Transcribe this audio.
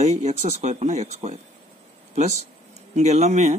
X square பண்ணால் X square plus இங்கே எல்லாமே.